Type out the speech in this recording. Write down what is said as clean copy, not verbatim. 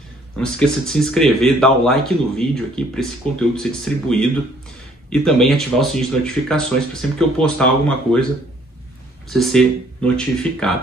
Não esqueça de se inscrever, dar o like no vídeo aqui para esse conteúdo ser distribuído e também ativar o sininho de notificações para sempre que eu postar alguma coisa você ser notificado.